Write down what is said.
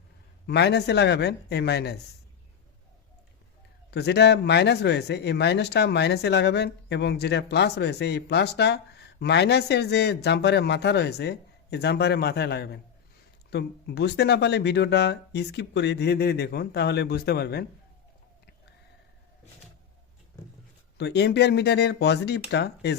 মাইনাসে লাগাবেন এই মাইনাস। তো যেটা মাইনাস রয়েছে এই মাইনাসটা মাইনাসে লাগাবেন এবং যেটা প্লাস রয়েছে এই প্লাসটা মাইনাসের যে জাম্পারের মাথা রয়েছে এই জাম্পারের মাথায় লাগাবেন। তো বুঝতে না পারলে ভিডিওটা স্কিপ করে ধীরে ধীরে দেখুন, তাহলে বুঝতে পারবেন। তো এম্পিয়ার মিটারের পজিটিভটা এই